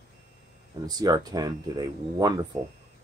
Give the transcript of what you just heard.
And the CR-10 did a wonderful